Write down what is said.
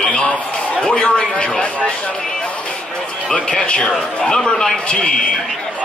Leading off for your Angels, the catcher, number 19,